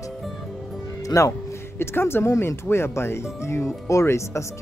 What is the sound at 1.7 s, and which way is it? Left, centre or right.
Speech, left.